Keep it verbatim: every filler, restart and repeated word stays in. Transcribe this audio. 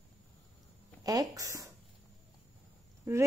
X.